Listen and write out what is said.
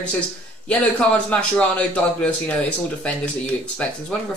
Yellow cards, Mascherano, Douglas, you know, it's all defenders that you expect. As well as.